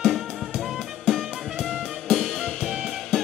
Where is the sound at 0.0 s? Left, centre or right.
Centre.